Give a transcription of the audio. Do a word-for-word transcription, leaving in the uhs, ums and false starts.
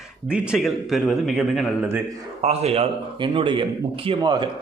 தீட்சைகள் பெறுவது மிக மிக நல்லது. ஆகையால் என்னுடைய முக்கியமாக.